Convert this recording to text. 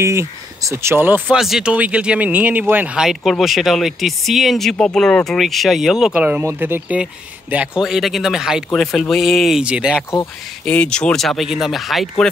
So চলো, first যে টো ভেহিকেলটি আমি নিয়ে নিব অ্যান্ড হাইড করবো সেটা হলো একটি CNG popular autorickshaw, yellow কালারের মধ্যে দেখতে। দেখো, এটা কিন্তু আমি হাইড করে ফেলবো। এই যে দেখো, এই ঝোড় ঝাপে কিন্তু আমি হাইড করে।